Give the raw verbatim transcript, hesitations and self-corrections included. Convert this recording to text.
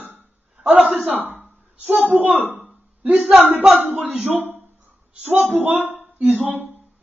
Alors c'est simple. Soit pour eux, l'islam n'est pas une religion, soit pour eux, ils ont.